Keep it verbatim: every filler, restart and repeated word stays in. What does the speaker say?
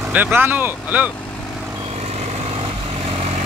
రేపు రా నువ్వు. హలో.